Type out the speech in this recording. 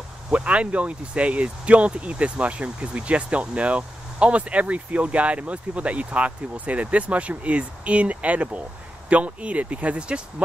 What I'm going to say is don't eat this mushroom because we just don't know. Almost every field guide and most people that you talk to will say that this mushroom is inedible. Don't eat it because it's just